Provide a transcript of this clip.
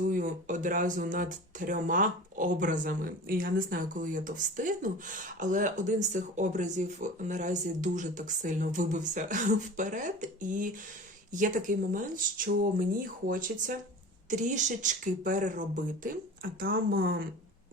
Одразу над трьома образами. І я не знаю, коли я то встигну, але один з цих образів наразі дуже так сильно вибився вперед. І є такий момент, що мені хочеться трішечки переробити, а там.